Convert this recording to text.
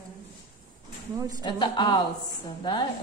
Это алса, да?